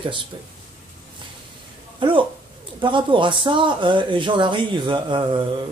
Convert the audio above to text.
Aspect. Alors, par rapport à ça, j'en arrive